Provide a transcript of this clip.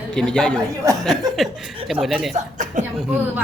กินไปเยอะอยู่ จะหมดแล้วเนี่ย ยังเวอร์ว่ะ